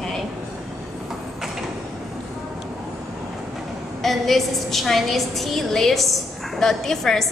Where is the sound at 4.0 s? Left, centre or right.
Centre.